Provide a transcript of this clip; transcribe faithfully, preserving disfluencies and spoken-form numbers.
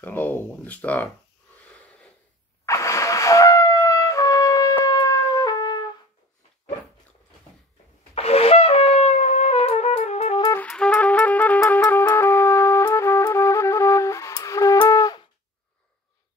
Hello, one star.